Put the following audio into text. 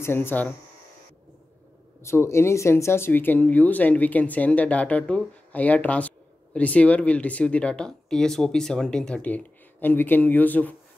Sensor. So any sensors we can use and we can send the data to IR trans receiver will receive the data TSOP 1738, and we can use.